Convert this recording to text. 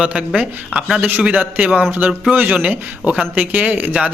থাকবে আপনাদের সুবিধার্থে এবং আপনাদের প্রয়োজনে ওখান থেকে যা।